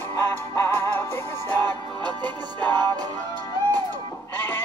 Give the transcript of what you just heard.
I'll take a stock, I'll take a stock.